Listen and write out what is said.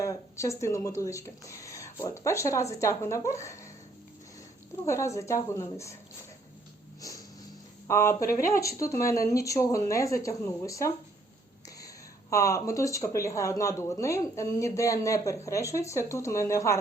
Частину мотузочки. От, перший раз затягую наверх, другий раз затягую на низ. Перевіряю, чи тут у мене нічого не затягнулося. Мотузочка прилягає одна до одної, ніде не перехрещується. Тут у мене гарно.